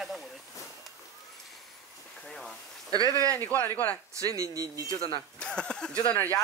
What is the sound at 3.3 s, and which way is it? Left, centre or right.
Speech, left.